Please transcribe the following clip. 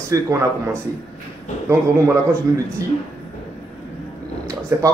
Ce qu'on a commencé. Donc, voilà, quand je nous le dis, c'est pas.